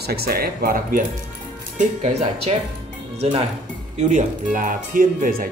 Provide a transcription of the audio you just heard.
Sạch sẽ và đặc biệt thích cái giải chép dưới này. Ưu điểm là thiên về giải.